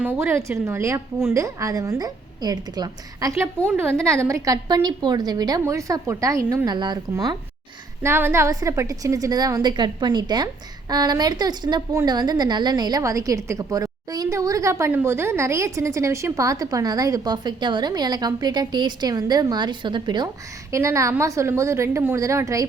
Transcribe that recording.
நம்ம ஊற வச்சுருந்தோம் இல்லையா பூண்டு, அதை வந்து எடுத்துக்கலாம். ஆக்சுவலாக பூண்டு வந்து நான் அந்த மாதிரி கட் பண்ணி போடுறதை விட முழுசாக போட்டால் இன்னும் நல்லாயிருக்குமா. நான் வந்து அவசரப்பட்டு சின்ன சின்னதாக வந்து கட் பண்ணிட்டேன். நம்ம எடுத்து வச்சுருந்த பூண்டை வந்து இந்த நல்லெண்ணெயில் வதக்கி எடுத்துக்க போகிறோம். ஸோ இந்த ஊறுகாய் பண்ணும்போது நிறைய சின்ன சின்ன விஷயம் பார்த்து பண்ணால் தான் இது பர்ஃபெக்டாக வரும். இல்லைன்னா கம்ப்ளீட்டாக டேஸ்ட்டே வந்து மாறி சொதப்பிடும். ஏன்னா நான் அம்மா சொல்லும்போது 2-3 தடவை ட்ரை